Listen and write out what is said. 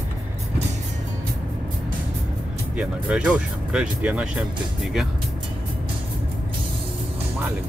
Diena gražiau šiandien, graži diena šiandien prisnigę. Normaliai.